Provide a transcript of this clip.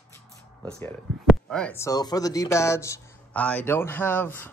Let's get it. All right, so for the debadge, I don't have